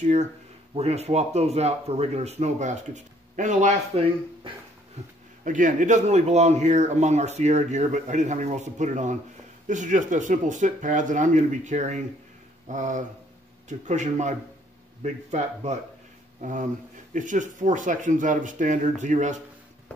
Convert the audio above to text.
Year, we're going to swap those out for regular snow baskets. And the last thing, again, it doesn't really belong here among our Sierra gear, but I didn't have anywhere else to put it on. This is just a simple sit pad that I'm going to be carrying to cushion my big fat butt. It's just four sections out of a standard Zerust.